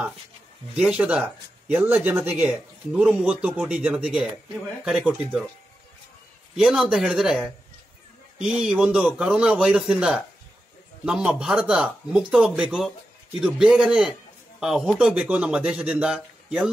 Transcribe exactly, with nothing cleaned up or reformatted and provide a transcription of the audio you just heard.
ದೇಶದ ಎಲ್ಲ ಜನತೆಗೆ, ನೂರ ಮೂವತ್ತು ಕೋಟಿ ಜನತೆಗೆ ಕರೆ ಕೊಟ್ಟಿದ್ದರು. ಏನು ಅಂತ ಹೇಳಿದ್ರೆ, ಈ ಒಂದು ಕರೋನಾ ವೈರಸ್ಸಿಂದ ನಮ್ಮ ಭಾರತ ಮುಕ್ತವಾಗಬೇಕು, ಇದು ಬೇಗನೆ ಹೊರಟೋಗ್ಬೇಕು ನಮ್ಮ ದೇಶದಿಂದ. ಎಲ್ಲ.